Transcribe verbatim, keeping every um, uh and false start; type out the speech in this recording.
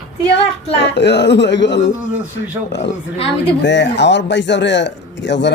তুই পাতলা। আল্লাহ গো আল্লাহ। আমি তো তে আমার ভাই সাহেব রে।